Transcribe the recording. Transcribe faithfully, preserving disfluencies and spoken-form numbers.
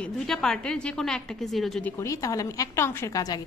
দুইটা পার্টের যে কোনো একটাকে জিরো যদি করি, তাহলে আমি একটা অংশের কাজ আগে।